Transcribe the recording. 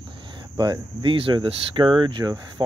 But these are the scourge of